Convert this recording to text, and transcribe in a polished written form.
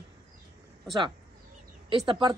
O sea, esta parte.